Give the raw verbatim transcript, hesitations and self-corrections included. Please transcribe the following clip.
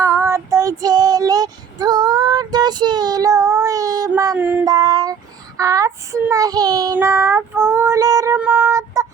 মতোই ছেলে, ধৈর্যশীল ইমানদার। হাসনা হেনা ফুলের মতো।